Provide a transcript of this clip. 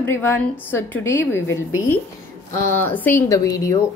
Everyone, so today we will be seeing the video.